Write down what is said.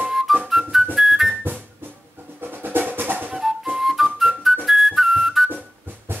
(no speech)